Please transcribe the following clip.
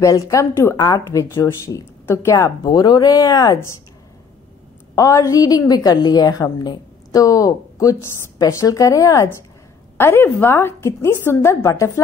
Welcome to art with Joshi. तो क्या आप बोर हो रहे हैं आज? और रीडिंग भी कर ली है हमने, तो कुछ स्पेशल करें आज। अरे वाह, कितनी सुंदर बटरफ्लाई।